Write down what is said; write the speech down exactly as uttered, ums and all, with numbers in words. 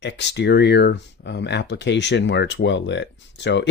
exterior um, application where it's well lit. So.